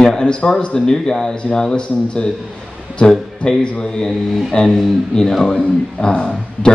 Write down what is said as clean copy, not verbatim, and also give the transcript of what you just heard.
And as far as the new guys, you know, I listened to Paisley and you know, and.